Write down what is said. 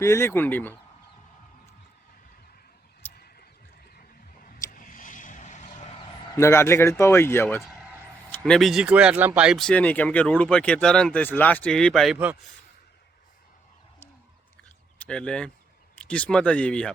પેલી કુંડીમાં. નકર આટલી ઘડી પવાઈ ગયા હોત. ને બીજી કોઈ આટલામાં પાઇપ છે નહીં, કેમ કે રોડ ઉપર ખેતર ને તે લાસ્ટ એવી પાઇપ, એટલે કિસ્મત જ એવી. હા.